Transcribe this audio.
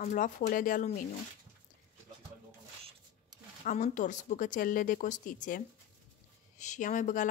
Am luat folia de aluminiu, am întors bucățelele de costițe și am mai băgat la